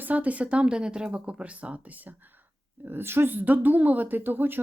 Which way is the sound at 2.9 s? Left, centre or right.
Right.